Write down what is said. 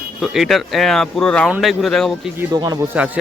তো এটার পুরো রাউন্ডটাই ঘুরে দেখাবো কী কী দোকান বসে আছে।